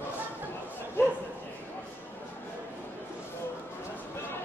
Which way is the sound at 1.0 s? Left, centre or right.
Left.